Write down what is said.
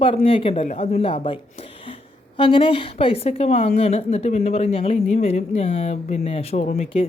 പറഞ്ഞേക്കണ്ടല്ലോ, അതും ലാഭമായി. അങ്ങനെ പൈസയൊക്കെ വാങ്ങുകയാണ്. എന്നിട്ട് പിന്നെ പറയും ഞങ്ങൾ ഇനിയും വരും പിന്നെ ഷോറൂമിലേക്ക്.